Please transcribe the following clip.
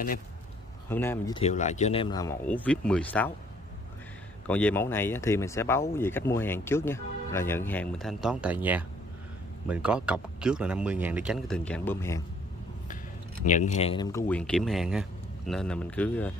Anh em, hôm nay mình giới thiệu lại cho anh em là mẫu VIP 16. Còn về mẫu này thì mình sẽ báo về cách mua hàng trước nha. Là nhận hàng mình thanh toán tại nhà, mình có cọc trước là 50.000 để tránh cái tình trạng bơm hàng. Nhận hàng anh em có quyền kiểm hàng ha, nên là mình cứ.